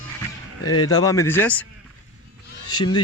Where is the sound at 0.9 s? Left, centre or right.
Centre.